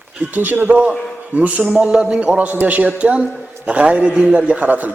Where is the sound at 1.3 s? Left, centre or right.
Right.